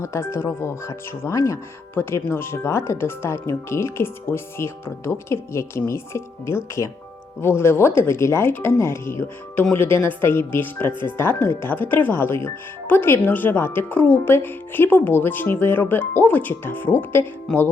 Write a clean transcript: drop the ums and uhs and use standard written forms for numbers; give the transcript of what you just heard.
Та здорового харчування потрібно вживати достатню кількість усіх продуктів, які містять білки. Вуглеводи виділяють енергію, тому людина стає більш працездатною та витривалою. Потрібно вживати крупи, хлібобулочні вироби, овочі та фрукти, молочні.